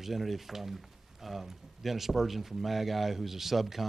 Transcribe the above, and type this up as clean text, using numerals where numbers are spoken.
Representative from Dennis Spurgeon from Magi, who's a subcon.